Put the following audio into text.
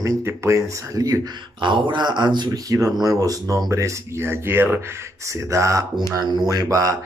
Pueden salir. Ahora han surgido nuevos nombres y ayer se da una nueva